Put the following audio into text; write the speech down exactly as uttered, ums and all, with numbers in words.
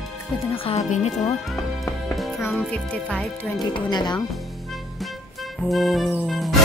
Ganda ng cabinet, oh. From fifty-five, twenty-two na lang. Oh.